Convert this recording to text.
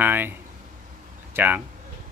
Hai tráng.